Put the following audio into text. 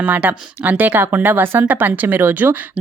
అనమాట. అంతేకాకుండా వసంత పంచమి రోజు.